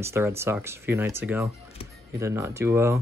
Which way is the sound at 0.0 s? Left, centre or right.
Centre.